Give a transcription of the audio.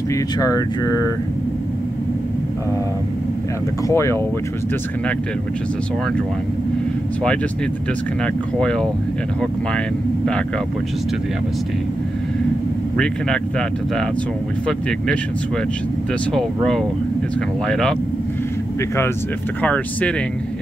USB charger, and the coil, which was disconnected, which is this orange one. So I just need to disconnect coil and hook mine back up, which is to the MSD. Reconnect that to that, so when we flip the ignition switch, this whole row is going to light up, because if the car is sitting